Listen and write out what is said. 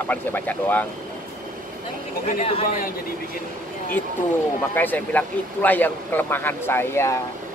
Paling saya baca doang. Mungkin itu Bang yang jadi bikin itu, makanya saya bilang itulah yang kelemahan saya.